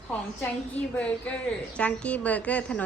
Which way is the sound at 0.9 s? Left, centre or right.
Centre.